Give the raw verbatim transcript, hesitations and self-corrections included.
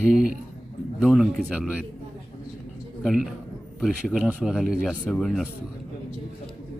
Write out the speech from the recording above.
ही दोन अंकी चालू आहेत, कारण परीक्षेकरणास सुरुवात झाली, जास्त वेळ नसतो.